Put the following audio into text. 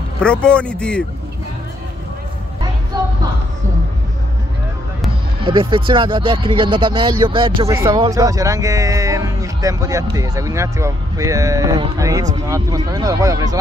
Proponiti! Hai perfezionato la tecnica, è andata meglio, peggio questa volta? C'era anche il tempo di attesa, quindi un attimo all'inizio mi sono un attimo spaventato, poi ho preso.